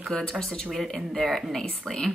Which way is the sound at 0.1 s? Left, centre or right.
Centre.